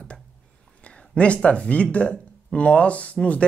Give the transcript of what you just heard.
Nesta vida, nós nos